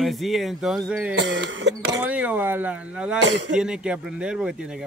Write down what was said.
Pues sí, entonces, como digo, la Dalis tiene que aprender porque tiene que